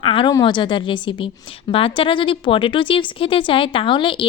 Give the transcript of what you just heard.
আরও মজাদার রেসিপি। বাচ্চারা যদি পটেটো চিপস খেতে চায় তাহলে।